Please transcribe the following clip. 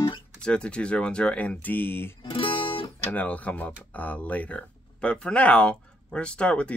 032010 and D, and that'll come up later. But for now, we're going to start with